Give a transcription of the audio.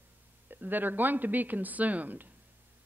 that are going to be consumed.